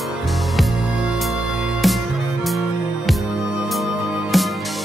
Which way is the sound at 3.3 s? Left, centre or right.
Centre.